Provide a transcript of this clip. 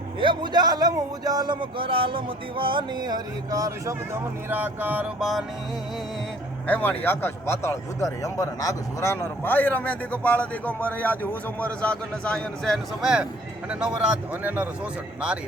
હે ભુજાલમ ઉજાલમ કરાલમ દીવાની હરિકાર શબ્દમ નિરાકાર બાની. હે મારી આકાશ પાતાળ ભૂધર અંબર નાગ સુરાનર ભાઈ રમે દિગપાળ દિગંબર યાજ હુસુમર સાગન સાયન સેન સમય અને નવરાત અને નર સોસઠ નારી.